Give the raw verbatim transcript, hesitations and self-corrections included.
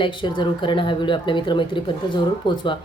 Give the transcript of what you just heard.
Like, share जरूर करा. हा व्हिडिओ आपल्या मित्रमैत्रीपर्यंत जरूर पोहोचवा.